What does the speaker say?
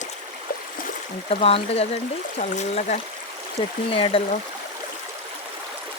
ఎంత బాగుంది కదండి, చల్లగా చెట్టు నీడలో.